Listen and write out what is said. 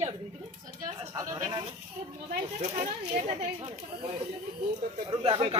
এখন।